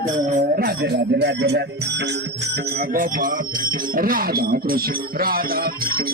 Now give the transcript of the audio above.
Radhe Radhe Radhe Radhe Gopal Radha Krishna Radha.